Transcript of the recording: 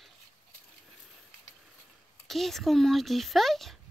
Qu'est-ce qu'on mange des feuilles?